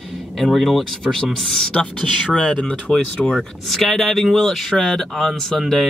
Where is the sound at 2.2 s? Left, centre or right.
Left.